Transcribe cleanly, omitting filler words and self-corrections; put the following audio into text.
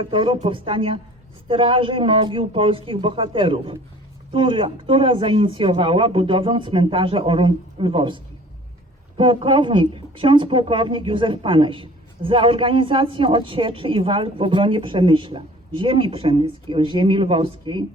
Powstania Straży Mogił Polskich Bohaterów, która zainicjowała budowę cmentarza Orląt Lwowskich. Ksiądz pułkownik Józef Panaś za organizację odsieczy i walk w obronie Przemyśla, ziemi przemyskiej, ziemi lwowskiej.